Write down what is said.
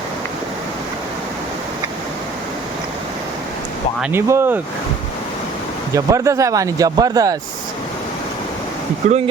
पाणी बघ, जबरदस्त आहे पाणी, जबरदस्त. इकडून.